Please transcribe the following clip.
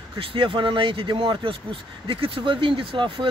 Că Ștefan înainte de moarte a spus, decât să vă vindeți la